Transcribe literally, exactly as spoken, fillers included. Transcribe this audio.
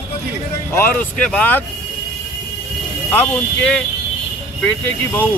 और उसके बाद अब उनके बेटे की बहू।